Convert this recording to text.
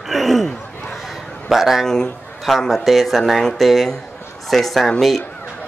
បរាំងធម្មទេសនាងទេសេសាមិ។